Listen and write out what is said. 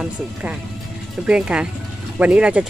สุขค่ะ เพื่อนๆคะ วันนี้เราจะ